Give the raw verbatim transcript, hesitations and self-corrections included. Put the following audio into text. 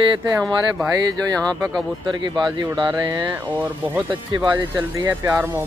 ये थे हमारे भाई जो यहाँ पर कबूतर की बाजी उड़ा रहे हैं और बहुत अच्छी बाजी चल रही है, प्यार मोहब्बत।